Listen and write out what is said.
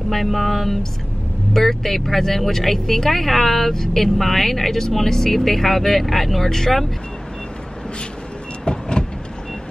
My mom's birthday present, which I think I have in mind. I just want to see if they have it at Nordstrom.